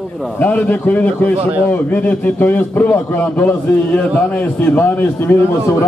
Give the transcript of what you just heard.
Naredne koride koje ćemo vidjeti, to jest prva koja nam dolazi 11. i 12. Vidimo se u